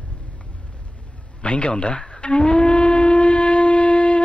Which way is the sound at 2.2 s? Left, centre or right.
Left.